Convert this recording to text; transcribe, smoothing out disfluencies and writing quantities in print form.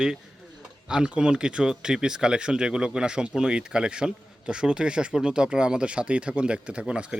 Uncommon কিছু three piece collection, যেগুলো কিনা সম্পূর্ণ ঈদ কালেকশন। তো শুরু থেকে শেষ পর্যন্ত আপনারা আমাদের সাথেই থাকুন, দেখতে থাকুন আজকের।